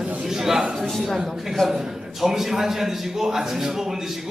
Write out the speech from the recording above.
2시간. 2시간 넘. 그러니까 점심 1시간 드시고 아침 15분 드시고.